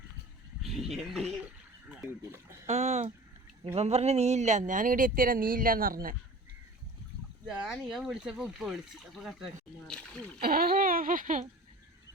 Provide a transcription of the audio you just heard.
ആ, ഇവൻ പറഞ്ഞു നീ ഇല്ല, ഞാനിവിടെ എത്തിയാ നീ ഇല്ലാന്ന് പറഞ്ഞ. ഞാൻ ഇവൻ വിളിച്ചപ്പോ ഉപ്പ വിളിച്ചു, അപ്പൊ കട്ടാക്കി. മറക്കും.